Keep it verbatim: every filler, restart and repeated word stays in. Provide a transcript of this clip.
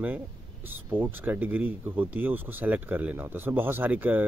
में sports category होती है, उसको सेलेक्ट कर लेना होता है। उसमें बहुत सारी।